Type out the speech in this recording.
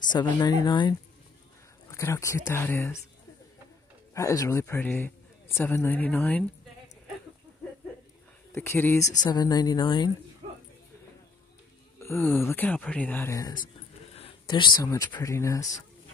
$7.99. Look at how cute that is. That is really pretty. $7.99. The kitties, $7.99. Ooh, look at how pretty that is. There's so much prettiness.